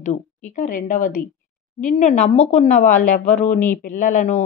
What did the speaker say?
ఇక రెండవది, నిన్ను నమ్ముకున్న వాళ్ళెవ్వరూ నీ పిల్లలను.